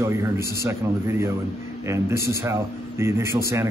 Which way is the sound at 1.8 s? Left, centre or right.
Centre.